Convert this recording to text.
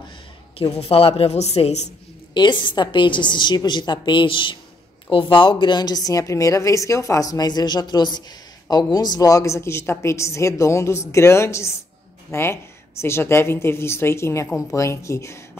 Que eu vou falar pra vocês. Esses tapetes, esses tipos de tapete, oval grande, assim, é a primeira vez que eu faço, mas eu já trouxe alguns vlogs aqui de tapetes redondos, grandes, né? Vocês já devem ter visto aí, quem me acompanha aqui.